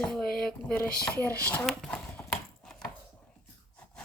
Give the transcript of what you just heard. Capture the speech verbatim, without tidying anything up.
Jak biorę świerszcza.